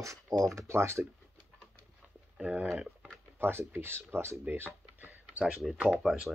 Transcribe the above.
Of the plastic piece, plastic base. It's actually the top, actually.